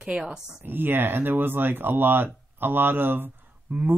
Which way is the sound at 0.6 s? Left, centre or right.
Right.